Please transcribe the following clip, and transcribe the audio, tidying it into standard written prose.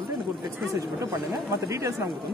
எனக்கு ஒரு text message மட்டும் பண்ணுங்க. மற்ற டீட்டெயில்ஸ் நான் உங்களுக்கு வந்து.